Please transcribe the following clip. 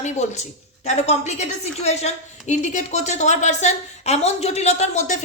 আমি বলছি কেন complicated situation indicate করছে তোমার পার্সন এমন জটিলতার মধ্যে।